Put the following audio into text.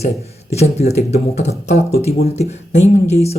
आहे. त्याच्यानंतर तिला ते एकदम मोठा धक्का लागतो. ती बोलते, नाही म्हणजे.